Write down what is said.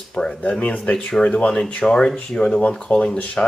Spread. That means that you're the one in charge, you're the one calling the shots.